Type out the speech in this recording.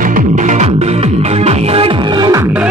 (no speech)